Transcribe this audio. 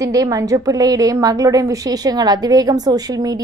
മഞ്ജു പിള്ളയുടെയും മകളുടെയും വിശേഷങ്ങൾ അതിവേഗം social media.